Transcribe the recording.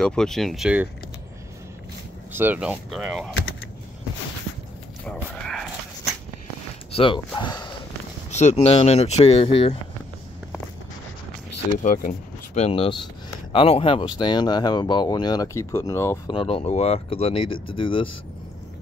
I'll put you in the chair. Set it on the ground. All right. So, sitting down in a chair here. Let's see if I can spin this. I don't have a stand. I haven't bought one yet. I keep putting it off, and I don't know why, because I need it to do this.